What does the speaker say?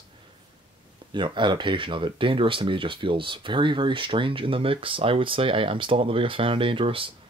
you know, adaptation of it. Dangerous to me just feels very, very strange in the mix, I would say. I'm still not the biggest fan of Dangerous.